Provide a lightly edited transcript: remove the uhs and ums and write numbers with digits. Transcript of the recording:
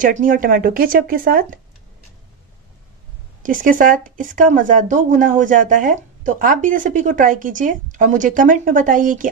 चटनी और tomato ketchup के साथ, जिसके साथ इसका मज़ा 2 गुना हो जाता है। तो आप भी रेसिपी को ट्राई कीजिए और मुझे कमेंट में बताइए कि